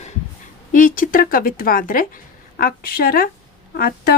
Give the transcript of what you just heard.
ಈ ಚಿತ್ರ ಕವಿತ್ವ ಆದರೆ ಅಕ್ಷರ.